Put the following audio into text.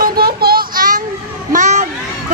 Grupo po ang mag.